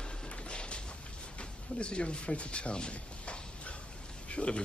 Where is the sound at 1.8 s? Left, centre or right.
Left.